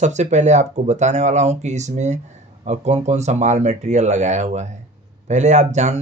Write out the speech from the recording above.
सबसे पहले आपको बताने वाला हूँ कि इसमें कौन कौन सा माल मटेरियल लगाया हुआ है। पहले आप जान।